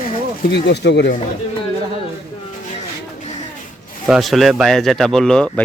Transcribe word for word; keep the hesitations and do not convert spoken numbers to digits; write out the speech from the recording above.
খুবই কষ্ট করে ওনারা। তো আসলে ভাইয়া যেটা বললো।